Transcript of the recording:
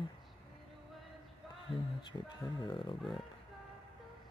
Let's repair it a little bit.